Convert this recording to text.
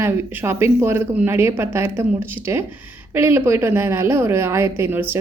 Shopping போகிறதுக்கு முன்னாடியே 10,000 முடிச்சுட்டு வெளியில் போயிட்டு வந்ததுனால ஒரு 1500 ஸ்டெப்.